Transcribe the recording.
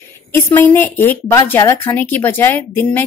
इस महीने एक बार ज्यादा खाने की बजाय दिन में